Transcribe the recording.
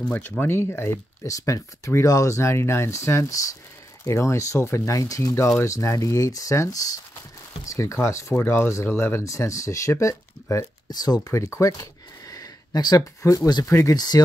Much money. I spent $3.99. It only sold for $19.98. It's going to cost $4.11 to ship it, but it sold pretty quick. Next up was a pretty good sale.